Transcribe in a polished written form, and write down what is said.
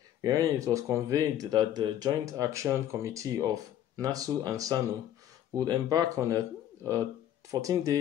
Wherein it was conveyed that the Joint Action Committee of NASU and SSANU would embark on a 14-day